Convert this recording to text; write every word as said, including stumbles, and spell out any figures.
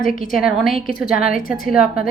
যে কিচেনের অনেক কিছু জানার ইচ্ছা ছিল আপনাদের।